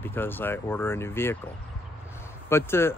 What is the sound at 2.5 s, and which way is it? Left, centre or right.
Speech, centre.